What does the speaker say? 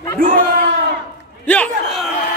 Dua. Ya.